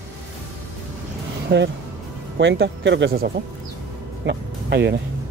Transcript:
A ver, cuenta, creo que se zafó. No, ahí viene.